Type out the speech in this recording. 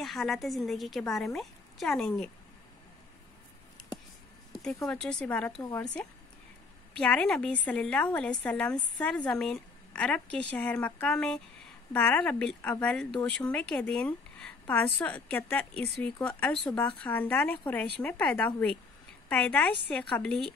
हालात ज़िंदगी के बारे में जानेंगे। देखो बच्चों, इस इबारत को गौर से। प्यारे नबी सल्लल्लाहु अलैहि वसल्लम सरज़मीन अरब के शहर मक्का में 12 रबीउल अव्वल दोशंबे के दिन 571 ईस्वी को अल-सुबह ख़ानदान कुरैश में पैदा हुए। पैदाइश से क़ब्ल ही।